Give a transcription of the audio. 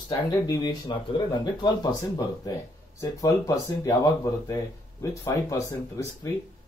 Standard deviation ಹಾಕಿದ್ರೆ ನಮಗೆ 12% ಬರುತ್ತೆ. ಸೊ 12% ಯಾವಾಗ ಬರುತ್ತೆ? With 5% risk free.